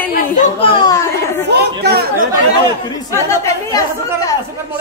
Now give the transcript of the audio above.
Azúcar. Cuando tenía azúcar.